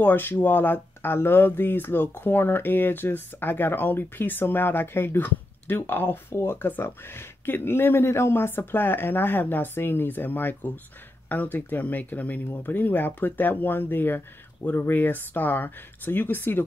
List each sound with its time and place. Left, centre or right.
0.0 s speech: left